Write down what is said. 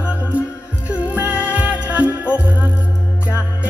ก ถึงแม้ฉันอกหักจะเจ